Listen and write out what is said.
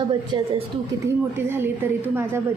बच्चाच आहेस, तू कितीही मोठी झाली तरी तू माझा बच्चा.